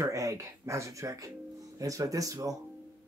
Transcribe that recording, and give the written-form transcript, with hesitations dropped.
Egg magic trick. That's what this will.